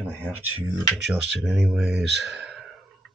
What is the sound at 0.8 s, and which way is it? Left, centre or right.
Speech, centre.